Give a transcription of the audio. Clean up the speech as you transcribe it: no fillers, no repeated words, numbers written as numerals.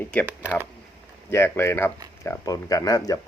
เก็บนะครับ แยกเลยนะครับอย่าปนกันนะอย่า